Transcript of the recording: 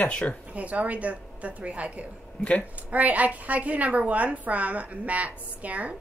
Yeah, sure. Okay, so I'll read the three haiku. Okay. All right, haiku number 1 from Matt Scarron.